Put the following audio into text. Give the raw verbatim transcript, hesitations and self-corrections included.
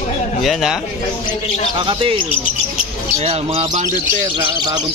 Yan ha. Kakatil. Ayan, mga banded pair, na bagong.